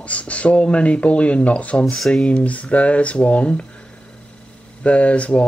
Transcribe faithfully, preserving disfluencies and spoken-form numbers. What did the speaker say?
So many bullion knots on seams. There's one. There's one.